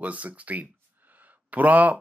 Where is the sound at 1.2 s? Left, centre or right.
Right.